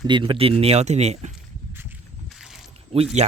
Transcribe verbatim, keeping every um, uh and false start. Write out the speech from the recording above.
ดินพดินเหนียวที่นี่ อุ้ยอย่า